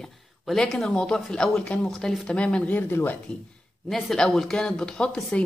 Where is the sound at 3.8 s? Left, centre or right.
Centre.